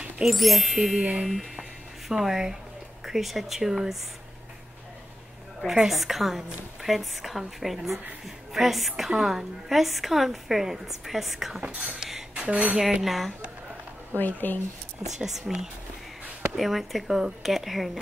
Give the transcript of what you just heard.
ABS-CBN for Kriesha Chu's press conference. So we're here now, waiting. It's just me. They went to go get her now.